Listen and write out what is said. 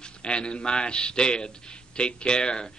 and in my stead. Take care.